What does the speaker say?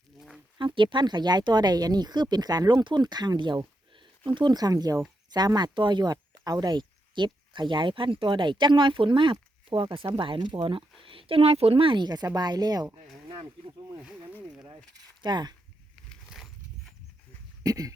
เฮาเก็บพันธุ์ขยายต่อได้อันนี้คือเป็นการลงทุนครั้งเดียว ลงทุนครั้งเดียว สามารถต่อยอดเอาได้เก็บขยายพันธุ์ต่อได้จักหน้อยฝนมาพอก็สบายเนาะพอเนาะจักหน้อยฝนมานี่ก็สบายแล้ว ได้ให้น้ำกินซุมื้อให้กันนี่ก็ได้ จ้า